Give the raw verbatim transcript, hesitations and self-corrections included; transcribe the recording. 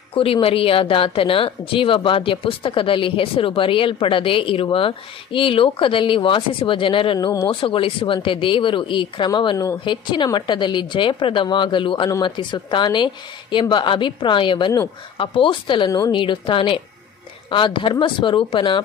ಕುರಿಮರಿಯಾದಾತನ ಜೀವಬಾಧ್ಯ ಪುಸ್ತಕದಲ್ಲಿ ಹೆಸರು ಬರೆಯಲ್ಪಡದೇ ಇರುವ ಈ ಲೋಕದಲ್ಲಿ ವಾಸಿಸುವ ಜನರನ್ನು ಮೋಸಗೊಳಿಸುವಂತೆ ದೇವರು ಈ ಕ್ರಮವನ್ನು ಹೆಚ್ಚಿನ ಮಟ್ಟದಲ್ಲಿ ಜಯಪ್ರದವಾಗಲು ಅನುಮತಿಸುತ್ತಾನೆ ಎಂಬ ಅಭಿಪ್ರಾಯವನ್ನು ಅಪೋಸ್ತಲನು ನೀಡುತ್ತಾನೆ. ಆ ಧರ್ಮ ಸ್ವರೂಪನ.